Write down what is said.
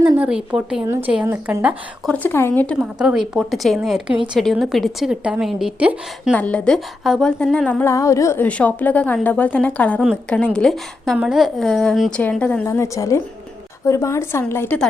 തന്നെ റീപോർട്ട് ചെയ്യൊന്നും ചെയ്യാൻ നിൽക്കണ്ട. കുറച്ച് കഴിഞ്ഞിട്ട് മാത്രം റീപോർട്ട് ചെയ്യുന്നതായിരിക്കും ഈ ചെടിയൊന്ന് പിടിച്ച് കിട്ടാൻ വേണ്ടിയിട്ട് നല്ലത്. അതുപോലെ തന്നെ നമ്മൾ ആ ഒരു ഷോപ്പിലൊക്കെ കണ്ട പോലെ തന്നെ കളറ് നിൽക്കണമെങ്കിൽ നമ്മൾ ചെയ്യേണ്ടത് എന്താണെന്ന് വെച്ചാൽ ഒരുപാട് സൺലൈറ്റ്.